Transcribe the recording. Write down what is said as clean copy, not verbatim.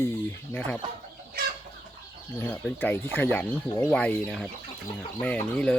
นะครับ นี่ฮะเป็นไก่ที่ขยันหัวไวนะครับนี่ฮะแม่นี้เลย